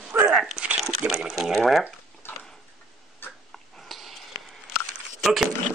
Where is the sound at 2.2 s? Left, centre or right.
Left.